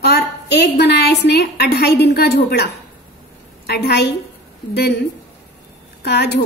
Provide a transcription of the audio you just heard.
और एक बनाया इसने 2.5 दिन का झोपड़ा, 2.5 दिन का झोपड़ा।